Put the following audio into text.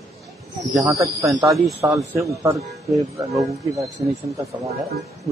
जहां तक 45 साल से ऊपर के लोगों की वैक्सीनेशन का सवाल है,